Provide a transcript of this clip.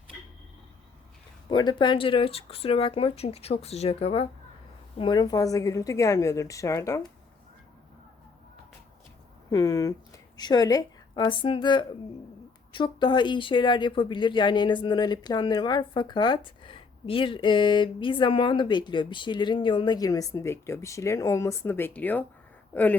Bu arada pencere açık, kusura bakma çünkü çok sıcak hava. Umarım fazla gürültü gelmiyordur dışarıdan. Şöyle aslında çok daha iyi şeyler yapabilir. Yani en azından öyle planları var. Fakat bir zamanı bekliyor. Bir şeylerin yoluna girmesini bekliyor. Bir şeylerin olmasını bekliyor. Öyle.